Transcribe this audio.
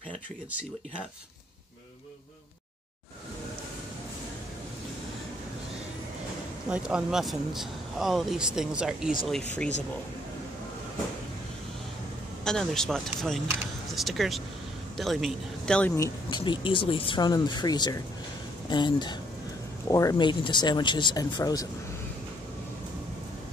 Pantry and see what you have. Like on muffins, all of these things are easily freezable. Another spot to find the stickers, deli meat. Deli meat can be easily thrown in the freezer and or made into sandwiches and frozen.